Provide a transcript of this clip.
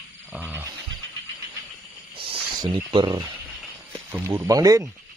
Sniper pemburu Bang Din.